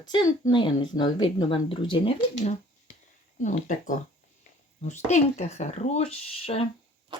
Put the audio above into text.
Центна, я не знаю, видно вам, друзі, не видно. Ну, тако густенька, хороша.